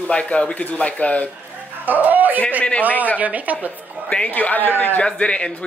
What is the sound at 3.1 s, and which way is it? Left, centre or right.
Speech, right.